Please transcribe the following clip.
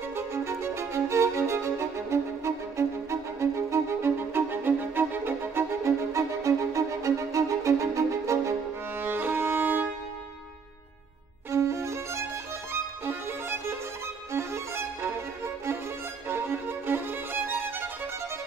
(no speech)